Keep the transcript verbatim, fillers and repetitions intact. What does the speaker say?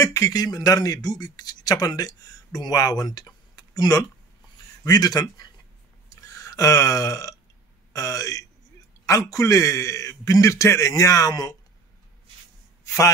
Lekki ko yimɓe darni duuɓi capanɗe, ɗum wawa wonde. Ɗum noon wiide tan uh, uh, alkule bindirteɗe ñaamo.